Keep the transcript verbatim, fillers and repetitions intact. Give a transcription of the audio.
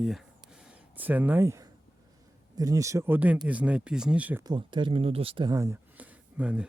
Це най, вірніше, один із найпізніших по терміну достигання в мене.